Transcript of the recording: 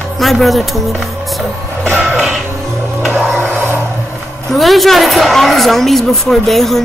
My brother told me that, so. We're gonna try to kill all the zombies before day 100.